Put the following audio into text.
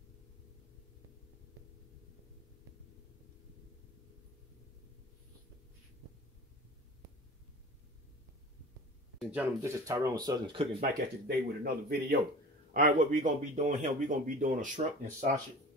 And gentlemen, this is Tyrone Suzzan's Cooking back at you today with another video. All right, what we're gonna be doing here, we're gonna be doing a shrimp and sausage.